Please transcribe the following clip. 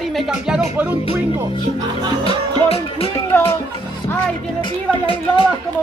Y me cambiaron por un Twingo. ¡Por un Twingo! ¡Ay, tiene piba y hay lobas como